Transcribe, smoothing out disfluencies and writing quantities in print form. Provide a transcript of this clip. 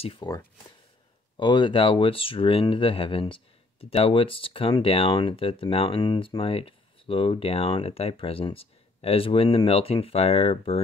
64. Oh, that thou wouldst rend the heavens, that thou wouldst come down, that the mountains might flow down at thy presence, as when the melting fire